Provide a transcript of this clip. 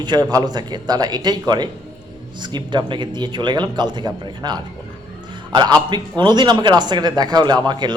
পরিচয় ভালো থাকে, তারা এটাই করে, স্ক্রিপ্টটা আপনাকে দিয়ে চলে গেলাম, কাল থেকে আপনার এখানে আসবো না। আর আপনি কোনোদিন আমাকে রাস্তাঘাটে দেখা হলে আমাকে।